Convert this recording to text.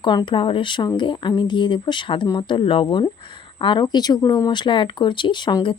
কর্নফ্লাওয়ারের সঙ্গে আমি দিয়ে দেবো স্বাদ মতো লবণ, আরও কিছু গুঁড়ো মশলা অ্যাড করছি, সঙ্গে।